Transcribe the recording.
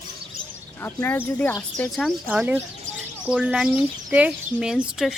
আপনারা যদি আসতে চান তাহলে কল্যাণীতে মেন স্টেশন।